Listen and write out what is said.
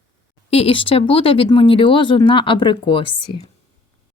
І іще буде від моніліозу на абрикосі.